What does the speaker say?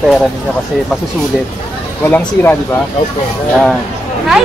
Pera ninyo kasi masusulit. Walang sira, di ba? Opo. Yan. Hi.